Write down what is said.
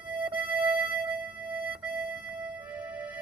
(no speech)